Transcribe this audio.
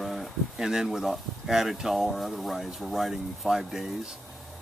And then with added to all our other rides, we're riding 5 days.